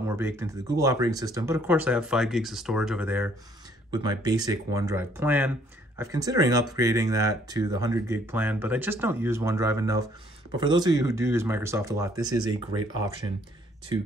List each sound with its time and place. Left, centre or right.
0.1 s speech: centre